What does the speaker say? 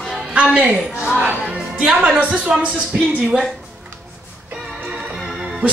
Amen. Ndihamba nosisi wam, sisiphindiwe.